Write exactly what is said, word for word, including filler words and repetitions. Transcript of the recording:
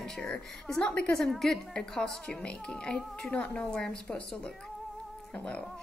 It's not because I'm good at costume making. I do not know where I'm supposed to look. Hello.